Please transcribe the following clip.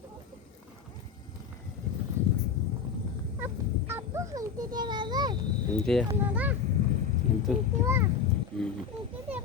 Abbu, honte de baba? Ente. Ente.